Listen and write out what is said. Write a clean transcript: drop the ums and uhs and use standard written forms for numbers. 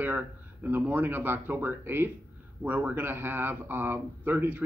There in the morning of October 8th, where we're going to have 33